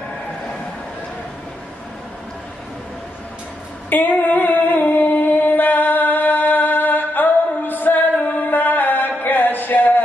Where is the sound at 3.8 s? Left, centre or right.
Left.